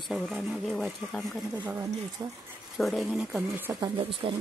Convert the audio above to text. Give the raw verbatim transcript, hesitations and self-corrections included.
उड़ान हो गए। वो अच्छा काम करने पर भगवान की इच्छा छोड़ेंगे नहीं। कम्युनिस्ट का पंजाब।